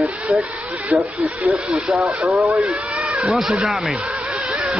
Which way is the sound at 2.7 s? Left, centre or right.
Right.